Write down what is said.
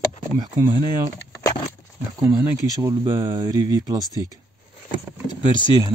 ومحكوم هنايا، محكوم هنا كي شغل ب rivet plastique تبرسيه.